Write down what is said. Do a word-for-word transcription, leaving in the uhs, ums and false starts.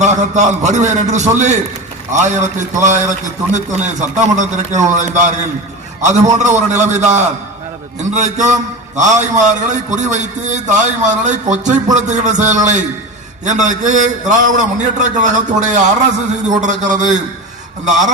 தாகத்தான் வருவேன் என்று சொல்லி ஆயிரத்தி தொள்ளாயிரத்தி தொண்ணூத்தி ஒன்னில் சட்டமன்றத்திற்கு நுழைந்தார்கள். அது போன்ற ஒரு நிலைமைதான் இன்றைக்கும் தாய்மார்களை குறிவைத்து தாய்மார்களை கொச்சைப்படுத்துகின்ற செயல்களை இன்றைக்கு திராவிட முன்னேற்ற கழகத்துடைய அரசு செய்து கொண்டிருக்கிறது. அந்த அரசு.